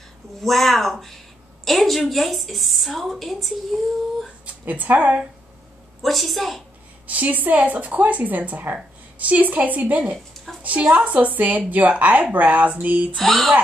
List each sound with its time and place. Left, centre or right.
0.4 s a woman's voice: centre
4.6 s a woman's voice: right
6.0 s a woman's voice: centre
7.1 s a woman's voice: right
13.1 s a woman's voice: centre